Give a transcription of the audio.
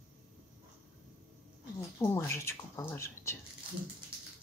В бумажечку положить.